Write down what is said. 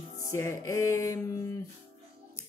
E,